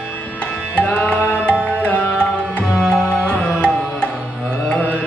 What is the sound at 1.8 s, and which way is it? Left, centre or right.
Music, left.